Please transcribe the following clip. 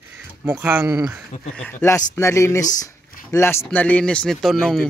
Mukhang last na linis nito nung